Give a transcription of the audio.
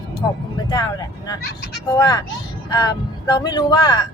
ขอบคุณพระเจ้าแหละนะ เพราะว่าเราไม่รู้ว่า